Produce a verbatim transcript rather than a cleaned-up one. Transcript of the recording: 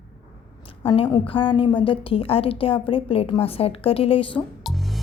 અને ઉખાણાની મદદથી આ રીતે આપણે પ્લેટમાં સેટ કરી લઈશું.